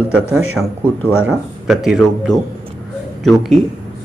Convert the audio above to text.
तथा शंकु द्वारा प्रतिरूप दो, जो कि।